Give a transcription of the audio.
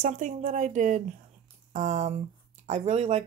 Something that I did, I really like